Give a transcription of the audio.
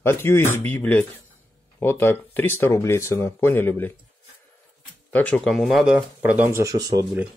От USB, блядь. Вот так. 300 рублей цена. Поняли, блядь? Так что, кому надо, продам за 600, блядь.